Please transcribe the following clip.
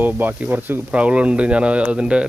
ബാക്കി കുറച്ച് പ്രാവുകളുണ്ട്. ഞാൻ അതിന്റെ